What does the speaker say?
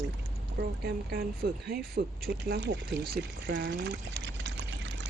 โปรแกรมการฝึกให้ฝึกชุดละ 6 ถึง 10 ครั้ง